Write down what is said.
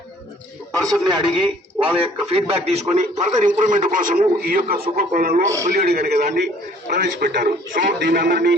Person ని అడిగి వాళ్ళ యొక్క ఫీడ్బ్యాక్ తీసుకొని ఫర్దర్ ఇంప్రూవ్మెంట్ కోసము ఈ యొక్క సుపరిపాలనలో తొలి అడుగు అనే దాన్ని ప్రవేశపెట్టారు. సో దీని అందరినీ.